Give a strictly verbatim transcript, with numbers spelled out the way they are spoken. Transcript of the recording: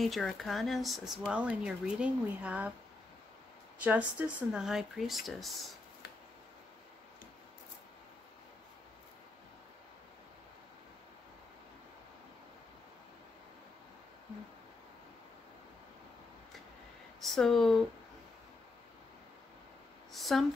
Major Arcanas as well in your reading, we have Justice and the High Priestess. So some